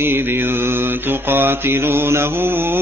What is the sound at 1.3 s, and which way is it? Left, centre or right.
Music, right.